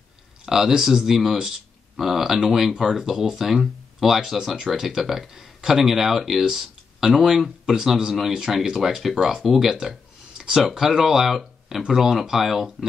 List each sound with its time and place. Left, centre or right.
0.5 s speech: centre